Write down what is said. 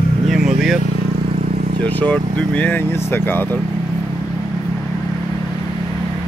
11 qershor 2024.